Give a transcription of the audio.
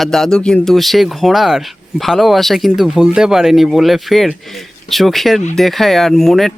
আর দাদু কিন্তু সেই ঘোড়ার ভালোবাসা কিন্তু ভুলতে পারেনি বলে ফের চোখের দেখায় আর মনের।